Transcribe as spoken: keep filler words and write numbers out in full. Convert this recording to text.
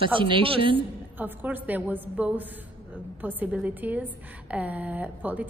Of course, of course, there was both possibilities, uh, political.